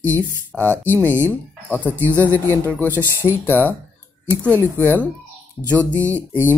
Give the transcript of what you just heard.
If email অর্থাৎ user যেটি enter করেছে সেইটা ইকুয়াল ইকুয়াল যদি এই।